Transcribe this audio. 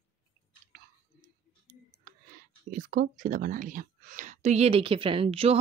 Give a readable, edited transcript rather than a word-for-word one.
इसको सीधा बना लिया। तो ये देखिए फ्रेंड, जो